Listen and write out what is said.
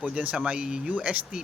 Po dyan sa may UST.